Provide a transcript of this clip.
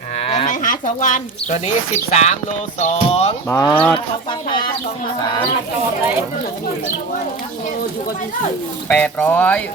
ไม่หา2 วัน ตัวนี้ 13 โล 2 บาท ของปลาคาของปลาคา 800